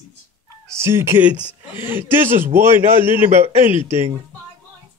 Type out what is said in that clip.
See, kids, this is why not learning about anything.